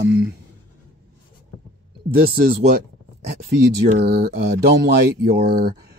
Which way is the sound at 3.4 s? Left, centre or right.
Right.